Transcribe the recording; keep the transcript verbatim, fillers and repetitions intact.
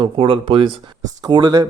കൂടൽ police. സ്കൂളിലെ.